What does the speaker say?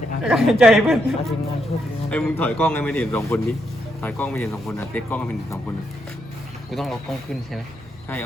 ใจเพื่อน ไอ้มึงถอยกล้องให้มันเห็นสองคนนี้ถอยกล้องไม่เห็นสองคนนะเซ็ตกล้องให้มันเห็นสองคนนะ กูต้องเอากล้องขึ้นใช่ไหม ใช่